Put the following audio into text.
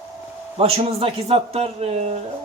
Başımızdaki zatlar.